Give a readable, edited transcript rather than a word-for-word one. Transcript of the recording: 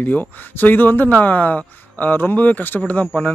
Video. So இது வந்து நான் ரொம்பவே கஷ்டப்பட்டு தான் பண்ணேன்.